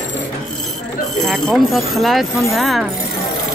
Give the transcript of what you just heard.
Waar komt dat geluid vandaan?